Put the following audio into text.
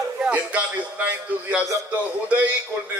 इनका इतना इंथुजियाज्म तो खुद ही।